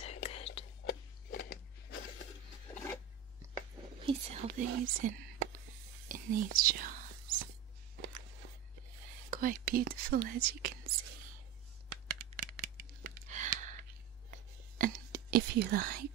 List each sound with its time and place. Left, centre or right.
0.0 s whispering: left
4.2 s whispering: right
11.9 s tearing: right